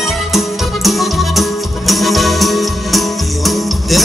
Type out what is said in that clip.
Yo te